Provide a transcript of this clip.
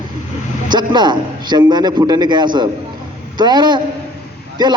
चकना शेंगदाणे फुटाणे काय असं तर ते.